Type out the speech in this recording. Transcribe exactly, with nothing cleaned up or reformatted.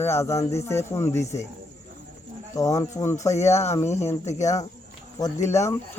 আজান দিছে, ফোন দিছে, তখন ফোন পাইয়া আমি হেন থেকে পথ দিলাম।